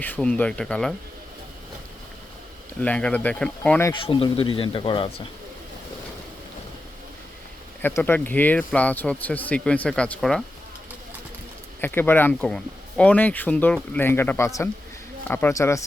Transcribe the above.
সুন্দর একটা কালার। লেহেঙ্গাটা দেখেন, অনেক সুন্দর কিন্তু ডিজাইনটা করা আছে। এতটা ঘের প্লাস হচ্ছে সিকোয়েন্সের কাজ করা, একেবারে আনকমন। অনেক সুন্দর লেহেঙ্গাটা পাচ্ছেন আপনারা যারা।